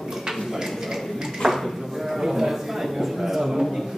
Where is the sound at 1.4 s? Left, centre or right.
Centre.